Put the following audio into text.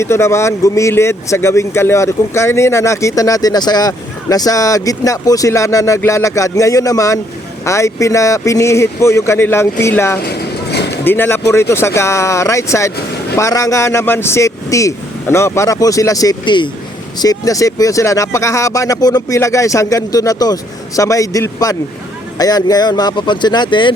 Dito naman gumilid sa gawing kaliwa. Kung kanina nakita natin nasa gitna po sila na naglalakad. Ngayon naman ay pinihit po yung kanilang pila. Dinala po rito sa right side para nga naman safety. Ano, para po sila safety. Safe na safe po yun sila. Napakahaba na po ng pila, guys, hanggang doon na to sa may Dilpan. Ayan, ngayon mapapansin natin.